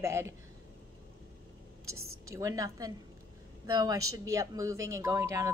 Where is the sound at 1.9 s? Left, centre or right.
Right.